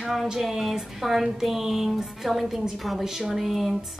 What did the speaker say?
Challenges, fun things, filming things you probably shouldn't.